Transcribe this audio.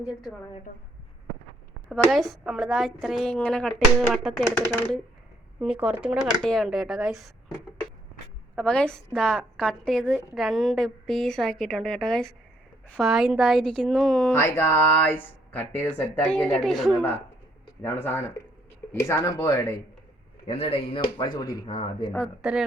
ചെയ്തിട്ട് കാണാം കേട്ടോ. അപ്പോൾ ഗൈസ്, നമ്മളിതാ ഇത്രയും ഇങ്ങനെ കട്ട് ചെയ്ത് വട്ടത്തിൽ എടുത്തിട്ടുണ്ട്. ഇനി കുറച്ചും കൂടെ കട്ട് ചെയ്യാനുണ്ട് കേട്ടോ ഗൈസ്. അപ്പോൾ ഗൈസ്, ദാ കട്ട് ചെയ്ത് രണ്ട് പീസ് ആക്കിയിട്ടുണ്ട് കേട്ടോ ഗൈസ്. ഫൈൻതായിരിക്കുന്നു. Hi guys, cut ചെയ്ത് സെറ്റ് ആക്കിയല്ലേ എടുത്തിട്ടുണ്ട് കേട്ടാ. ഇതാണ് സാധനം. ഈ സാധനം പോയടേ, എന്തടേ ഇന്ന് വലിച്ചു പൊട്ടിരി. ആ, അത് തന്നെ. അത്രേ.